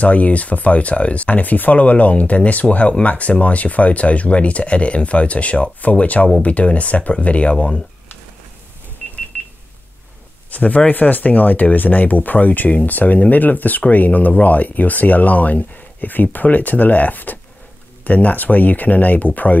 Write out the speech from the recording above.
I use for photos. And if you follow along, then this will help maximize your photos ready to edit in Photoshop, for which I will be doing a separate video on. So the very first thing I do is enable ProTune. So in the middle of the screen on the right, you'll see a line. If you pull it to the left, then that's where you can enable Pro.